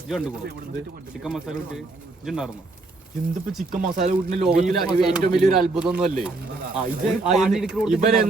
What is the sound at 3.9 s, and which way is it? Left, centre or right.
Speech, right.